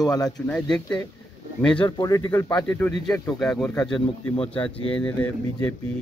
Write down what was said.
वाला चुनाव देखते major political party तो रिजेक्ट हो गया, गोरखा जनमुक्ति मोर्चा, GNLA, BJP।